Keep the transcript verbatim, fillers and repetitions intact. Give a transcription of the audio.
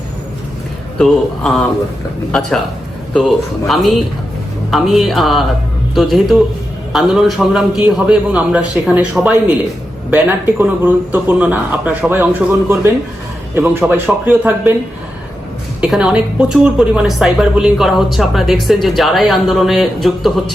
তো আহ, আচ্ছা, তো আমি আমি আহ, তো যেহেতু আন্দোলন সংগ্রাম কি হবে এবং আমরা সেখানে সবাই মিলে, ব্যানারটি কোনো গুরুত্বপূর্ণ না, আপনারা সবাই অংশগ্রহণ করবেন এবং সবাই সক্রিয় থাকবেন। এখানে অনেক প্রচুর পরিমাণে সাইবার বুলিং করা হচ্ছে। আপনারা দেখছেন যে যারাই আন্দোলনে যুক্ত হচ্ছে।